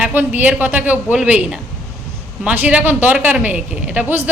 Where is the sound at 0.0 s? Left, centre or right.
Right.